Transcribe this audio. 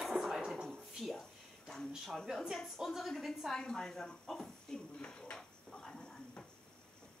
Das ist heute die 4. Dann schauen wir uns jetzt unsere Gewinnzahlen gemeinsam auf dem Monitor noch einmal an.